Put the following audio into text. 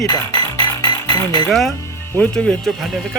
이다. 그러면 얘가 오른쪽 왼쪽 반대에서.